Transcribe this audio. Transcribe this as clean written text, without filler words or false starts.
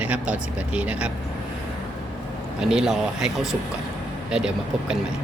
นะครับ ตอน 10 นาทีนะครับ ตอนนี้รอให้เขาสุกก่อน แล้วเดี๋ยวมาพบกันใหม่